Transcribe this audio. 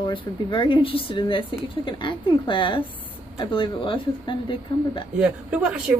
Would be very interested in this, that you took an acting class, I believe it was, with Benedict Cumberbatch. Yeah, but actually, it